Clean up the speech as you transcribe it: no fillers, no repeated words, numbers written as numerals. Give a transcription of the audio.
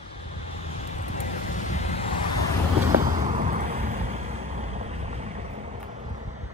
(no speech)